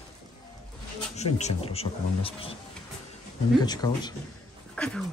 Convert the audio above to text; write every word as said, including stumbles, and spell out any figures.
Și în centru, așa cum am spus. Mămica, ce cauți? Cadou.